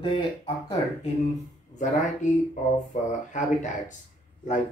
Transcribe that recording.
They occur in variety of habitats like